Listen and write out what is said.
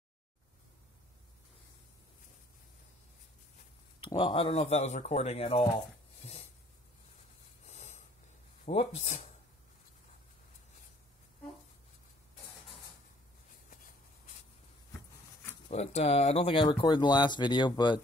Well, I don't know if that was recording at all. Whoops. But I don't think I recorded the last video, but